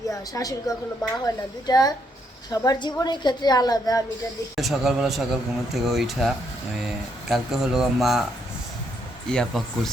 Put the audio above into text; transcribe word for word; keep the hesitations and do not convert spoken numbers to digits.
ইয়া শাশুড়ি কখনো মা হয় না, দুইটা সবার জীবনের ক্ষেত্রে আলাদা। আমি এটা দেখি। সকালবেলা সকাল ঘুমের থেকে উঠা, কালকে হলো মা ইয়া পাক করছে।